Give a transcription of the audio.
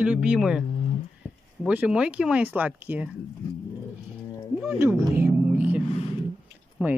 Любимые. Боже мойки мои сладкие. Ну, боже мойки. Мои.